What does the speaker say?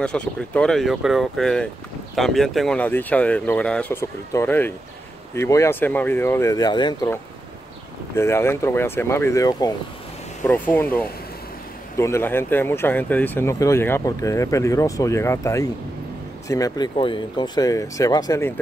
Esos suscriptores, yo creo que también tengo la dicha de lograr esos suscriptores y voy a hacer más videos desde adentro. Desde adentro voy a hacer más videos con profundo, donde mucha gente dice no quiero llegar porque es peligroso llegar hasta ahí. Si me explico, y entonces se va a hacer el intento.